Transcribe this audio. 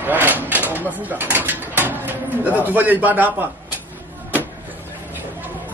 Umefunga. Sasa tufanye ibada hapa.